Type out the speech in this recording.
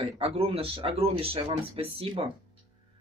Огромнейшее, огромнейшее вам спасибо.